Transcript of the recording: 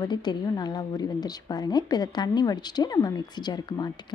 போதே தெரியும் நல்லா ஊறி வந்துருச்சு பாருங்கள். இப்போ இதை தண்ணி வடிச்சிட்டு நம்ம மிக்சி ஜாருக்கு மாற்றிக்கலாம்.